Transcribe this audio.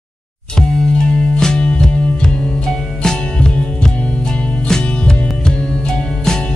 (no speech)